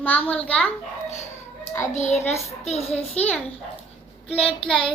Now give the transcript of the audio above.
మామూలుగా అది రస్ తీసేసి ప్లేట్లో.